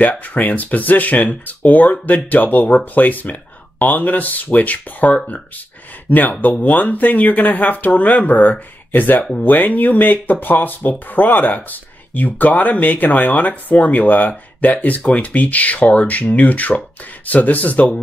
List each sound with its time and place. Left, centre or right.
0.2 s speech: left